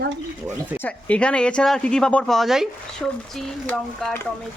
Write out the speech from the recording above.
আচ্ছা, এখানে এছাড়া আর কী কী পাঁপড় পাওয়া যায়? সবজি, লঙ্কা, টমেটো।